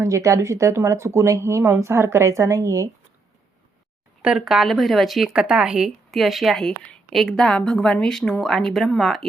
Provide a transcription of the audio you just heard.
म्हणजे त्या दिवशी तर तुम्हाला चुकूनही मांसाहार करायचा नाही आहे. तर कालभैरवाची एक कथा आहे, ती अशी आहे. एकदा भगवान विष्णू आणि ब्रह्मा.